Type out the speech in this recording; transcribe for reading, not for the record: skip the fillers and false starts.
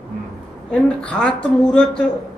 N ખાતમુહૂર્ત.